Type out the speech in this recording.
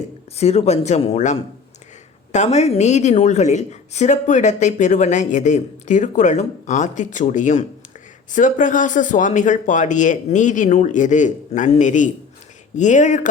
சிறுபஞ்சமூலம். தமிழ் நீதி நூல்களில் சிறப்பு இடத்தை பெறுவன எது? திருக்குறளும் ஆத்திச்சூடியும். சிவப்பிரகாச சுவாமிகள் பாடிய நீதி நூல் எது? நன்னெறி. 7.